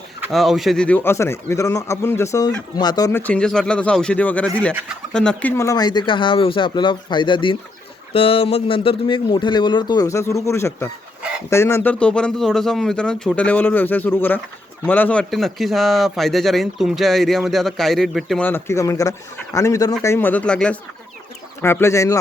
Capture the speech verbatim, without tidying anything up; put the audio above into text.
औषधी देऊ असं नाही. मित्रांनो, आपण जसं वातावरणात चेंजेस वाटला तसं औषधी वगैरे दिल्या तर नक्कीच मला माहिती आहे का हा व्यवसाय आपल्याला फायदा देईन. तर मग नंतर तुम्ही एक मोठ्या लेवलवर तो व्यवसाय सुरू करू शकता. त्याच्यानंतर तोपर्यंत थोडंसं मित्रांनो छोट्या लेवलवर व्यवसाय सुरू करा. मला असं वाटते नक्कीच हा फायद्याचा राहील. तुमच्या एरियामध्ये आता काय रेट भेटते मला नक्की कमेंट करा. आणि मित्रांनो, काही मदत लागल्यास आपल्या चॅनल.